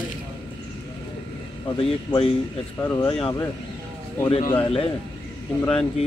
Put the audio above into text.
और तो ये एक भाई एक्सपायर हुआ है यहाँ पे और एक घायल है इमरान की।